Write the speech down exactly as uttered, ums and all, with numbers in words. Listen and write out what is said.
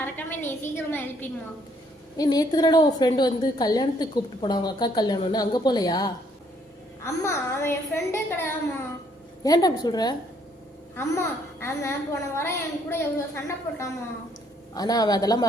மறக்காம நீ சீக்கிரமா எழுப்பிடுமா. ஏ, நேற்று தானடா உன் ஃப்ரெண்டு வந்து கல்யாணத்துக்கு கூப்பிட்டு போனாங்க, அக்கா கல்யாணம்னு, அங்கே போகலையா? அம்மா, அவன் என் ஃப்ரெண்டே கிடையாதும்மா. ஏன்டா அப்படி சொல்கிற? அம்மா, அவன் போன வாரம் என் கூட எவ்வளோ சண்டை போட்டாம்மா. ஆனால் அவன் அதெல்லாம்.